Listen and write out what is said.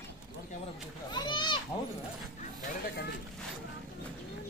ಹೌದು, ಡೈರೆಕ್ಟಾಗಿ ಕಂಡಿಲ್ಲ.